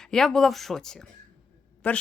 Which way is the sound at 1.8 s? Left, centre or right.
Left.